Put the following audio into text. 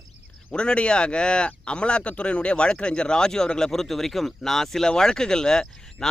உடனடியாக அமலாக்கத்துறையினுடைய வழக்கறிஞர் ராஜு அவர்களை பொறுத்த வரைக்கும் நான் சில வழக்குகளில் நான்